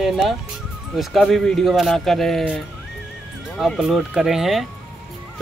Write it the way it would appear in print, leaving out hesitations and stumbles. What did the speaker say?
ना, उसका भी वीडियो बनाकर अपलोड करे हैं।